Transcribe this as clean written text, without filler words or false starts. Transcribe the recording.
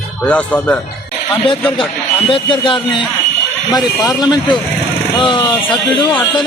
ప్రజాస్వామ్య అంబేద్కర్ గారిని మరి పార్లమెంటు సభ్యుడు అట్లనే.